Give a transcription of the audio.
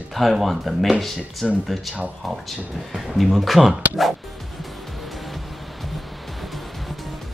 台湾的美食真的超好吃，你们看。